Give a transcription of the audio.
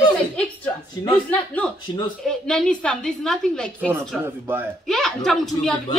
Like extra. She knows- There's not, no. She knows. Nani Sam, there's nothing like extra. So unatumia vibaya. Yeah, nitamtumia. Vibaya.